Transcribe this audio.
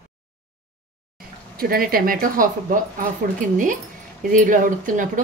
చూడండి, tomato half ఉడికింది. ఇది ఇలా ఉడుకుతున్నప్పుడు.